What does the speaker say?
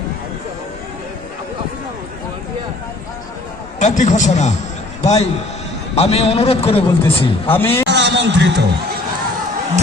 একটি ঘোষণা ভাই, আমি অনুরোধ করে বলতেছি, আমি আমন্ত্রিত।